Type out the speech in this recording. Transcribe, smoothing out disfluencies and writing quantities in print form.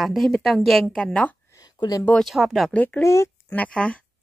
ได้ไม่ต้องแย่งกันเนาะคุณเรนโบว์ชอบดอกเล็กๆนะคะ